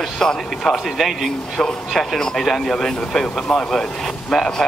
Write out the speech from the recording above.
Silently past his engine sort of chattering away down the other end of the field, but my word, amount of power.